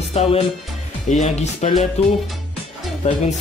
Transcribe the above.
Dostałem, jak i z peletu. Tak więc